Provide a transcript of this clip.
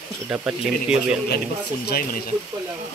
So dapat limpyo ba Di ba fungi man isa?